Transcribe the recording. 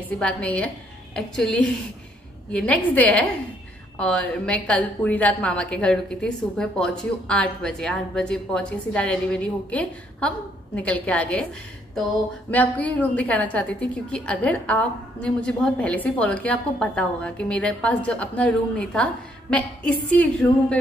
ऐसी बात नहीं है, एक्चुअली ये नेक्स्ट डे है और मैं कल पूरी रात मामा के घर रुकी थी। सुबह पहुंची हूँ 8 बजे। 8 बजे पहुंची, सीधा रेडी वेडी होके हम निकल के आ गए। तो मैं आपको ये रूम दिखाना चाहती थी क्योंकि अगर आपने मुझे बहुत पहले से फॉलो किया आपको पता होगा कि मेरे पास जब अपना रूम नहीं था, मैं इसी रूम पे।